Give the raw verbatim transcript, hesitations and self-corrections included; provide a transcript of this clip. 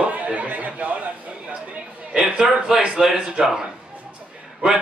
In third place, ladies and gentlemen, with